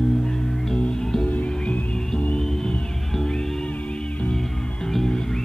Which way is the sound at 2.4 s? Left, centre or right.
Centre.